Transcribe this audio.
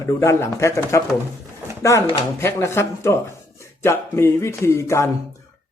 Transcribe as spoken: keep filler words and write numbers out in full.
มาดูด้านหลังแพ็คกันครับผม ด้านหลังแพ็คนะครับก็ จะมีวิธีการ